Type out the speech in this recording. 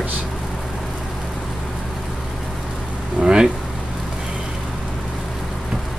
All right.